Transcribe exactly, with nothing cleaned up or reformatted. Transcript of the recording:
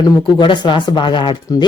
ముక్కు కూడా శ్వాస బాగా ఆడుతుంది.